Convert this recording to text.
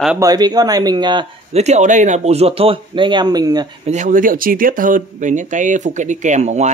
Bởi vì con này mình giới thiệu ở đây là bộ ruột thôi, nên anh em mình sẽ không giới thiệu chi tiết hơn về những cái phụ kiện đi kèm ở ngoài.